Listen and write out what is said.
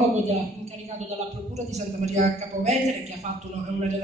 Incaricato dalla Procura di Santa Maria Capua Vetere, che ha fatto una